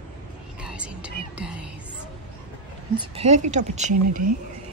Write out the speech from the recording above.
He goes into a daze. It's a perfect opportunity.